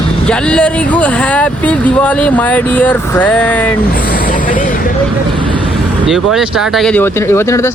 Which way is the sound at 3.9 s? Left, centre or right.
Left.